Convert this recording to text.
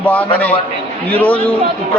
భాగంగానే ఈరోజు ఇక్కడ.